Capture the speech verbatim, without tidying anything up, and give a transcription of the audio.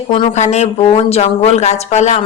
কোনোখানে বন জঙ্গল গাছপালা।